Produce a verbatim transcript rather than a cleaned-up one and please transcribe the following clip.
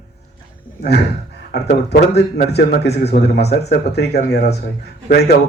அடுத்த தொடர்ந்து நடிச்சிருந்தா கிசு கிசு வந்துடுமா சார்? சார், பத்திரிக்கைக்காரங்க யாராவது சார்? பிரியங்கா.